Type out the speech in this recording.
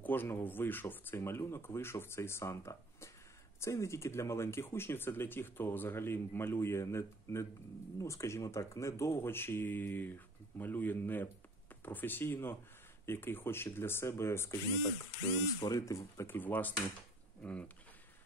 У кожного вийшов цей малюнок, вийшов цей Санта. Це не тільки для маленьких учнів, це для тих, хто взагалі малює не, ну, скажімо так, недовго чи малює не професійно, який хоче для себе, скажімо так, створити такий власний.